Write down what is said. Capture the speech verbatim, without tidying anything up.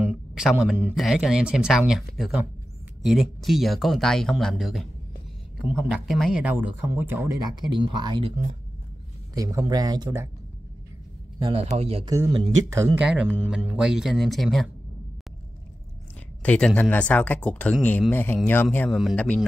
Xong rồi mình để cho anh em xem sau nha, được không? Vậy đi, chứ giờ có một tay không làm được rồi, cũng không đặt cái máy ở đâu được, không có chỗ để đặt cái điện thoại được nữa, tìm không ra chỗ đặt, nên là thôi giờ cứ mình dít thử một cái rồi mình mình quay cho anh em xem ha. Thì tình hình là sau các cuộc thử nghiệm hàng nhôm ha, mà mình đã bị.